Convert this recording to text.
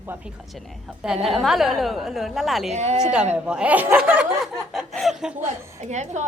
ဟိုဖိတ်ခေါ်ချင်တယ်ဟုတ်အမလိုအဲ့လိုလှလှလေးဖြစ်တော့မယ်ပေါ့အဲ ဟိုကအရန်ပြော။